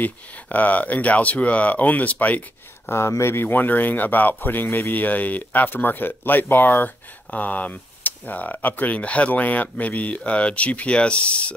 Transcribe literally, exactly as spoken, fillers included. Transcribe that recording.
Uh, and gals who uh, own this bike uh, may be wondering about putting maybe a aftermarket light bar, um, uh, upgrading the headlamp, maybe a G P S.